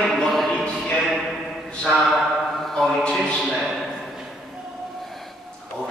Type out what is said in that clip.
Modlitwie za ojczyznę.